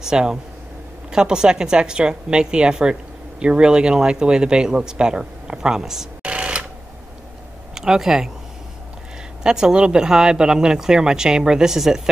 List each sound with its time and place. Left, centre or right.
0.0 s a woman's voice: centre
6.2 s a sound: right
7.7 s speech: centre
9.4 s a woman's voice: centre